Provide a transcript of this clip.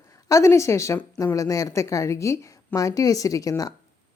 അതിനുശേഷം നമ്മൾ നേരത്തെ കഴുകി മാറ്റി വെച്ചിരിക്കുന്ന